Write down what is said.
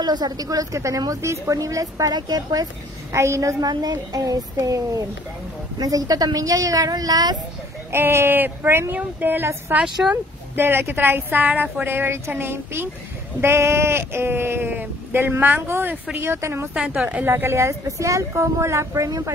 Los artículos que tenemos disponibles para que pues ahí nos manden este mensajito. También ya llegaron las premium de las fashion, de la que trae Zara, Forever, H&M, Pink, del mango de frío. Tenemos tanto la calidad especial como la premium.